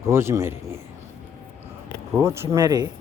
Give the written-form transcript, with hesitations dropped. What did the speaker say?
Rosemary নিয়ে। Rosemary.